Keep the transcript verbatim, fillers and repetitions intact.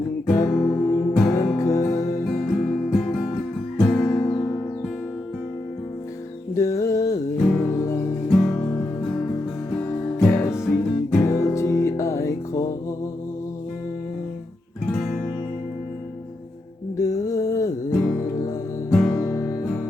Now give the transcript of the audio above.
กันเหมือนเคย เด้อ ลา แค่สิ่งเดียวที่อ้ายขอ เด้อลา